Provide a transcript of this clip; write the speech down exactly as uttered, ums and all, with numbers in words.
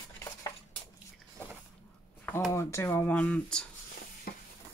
Or do I want